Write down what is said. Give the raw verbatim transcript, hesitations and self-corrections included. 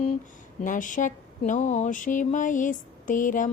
న శక్నోషి మయి స్థిరం.